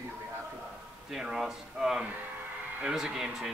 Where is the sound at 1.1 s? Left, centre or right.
Centre.